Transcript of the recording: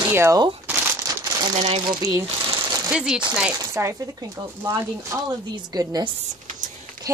Video, and then I will be busy tonight. Sorry for the crinkle, logging all of these goodness.